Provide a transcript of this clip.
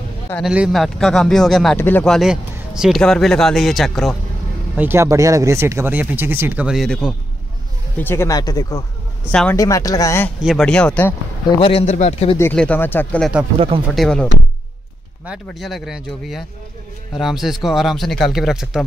Finally mat का काम भी हो गया, मैट भी लगवा लिए, सीट कवर भी लगा ली। ये चेक करो भाई क्या बढ़िया लग रही है सीट कवर। ये पीछे की सीट कवर, ये देखो पीछे के मैट देखो, 70 मैट लगाए हैं, ये बढ़िया होते हैं। तो एक बार अंदर बैठ के भी देख लेता हूँ मैं, चेक कर लेता हूँ, पूरा कंफर्टेबल हो। मैट बढ़िया लग रहे हैं जो भी है, आराम से इसको आराम से निकाल के भी रख सकता हूँ।